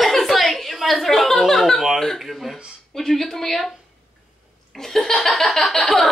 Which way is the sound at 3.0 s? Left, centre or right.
Centre.